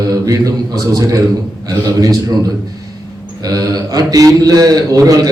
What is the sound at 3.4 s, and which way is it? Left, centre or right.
A man's voice, right.